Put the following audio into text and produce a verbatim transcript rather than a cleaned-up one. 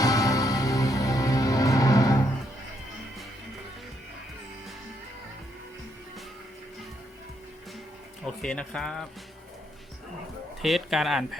โอเคนะครับ test การอ่าน